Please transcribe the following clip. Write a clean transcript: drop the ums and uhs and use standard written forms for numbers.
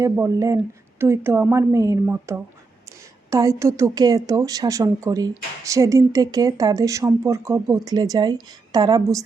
বললেন, তুই তো আমার মেয়ের মতো, তাই তো তোকে এত শাসন করি। সেদিন থেকে তাদের সম্পর্ক বদলে যায়। তারা বুঝতে।